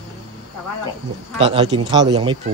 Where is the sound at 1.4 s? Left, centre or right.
Centre.